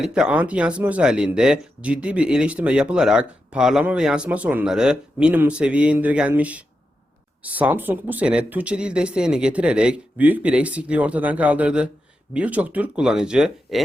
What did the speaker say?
Özellikle anti yansıma özelliğinde ciddi bir iyileştirme yapılarak parlama ve yansıma sorunları minimum seviyeye indirgenmiş. Samsung bu sene Türkçe dil desteğini getirerek büyük bir eksikliği ortadan kaldırdı. Birçok Türk kullanıcı.